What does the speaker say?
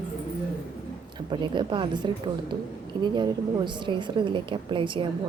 അപ്പോഴേക്ക് പാദസരം ഇട്ട് കൊടുത്തു. ഇനി ഞാനൊരു മോയ്സ്ചറൈസർ ഇതിലേക്ക് അപ്ലൈ ചെയ്യാൻ പോവാണ്.